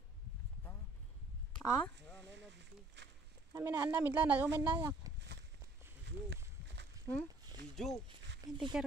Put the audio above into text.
Ah? Namin na anna midla na umin na yak. Video. Hindi.